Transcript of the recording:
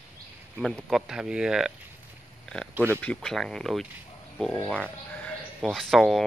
មិនប្រកាសថាវាគុណភាពខ្លាំងដូចពណ៌ស។